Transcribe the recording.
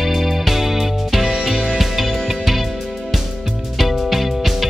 (no speech)